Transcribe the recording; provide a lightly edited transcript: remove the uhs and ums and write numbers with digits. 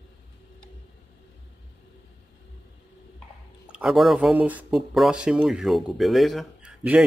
Agora vamos pro próximo jogo, beleza? Gente,